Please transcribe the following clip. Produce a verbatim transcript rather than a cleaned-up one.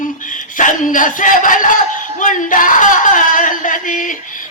సంఘ సేవలో ఉండాలని.